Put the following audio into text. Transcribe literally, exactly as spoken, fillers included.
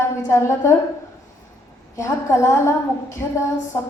विचारलं तर ह्या कलाला मुख्यतः.